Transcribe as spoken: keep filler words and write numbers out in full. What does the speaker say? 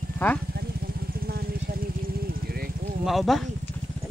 Ha? Kani kang auntie mami pa ni dinhi. Dire. Mao ba?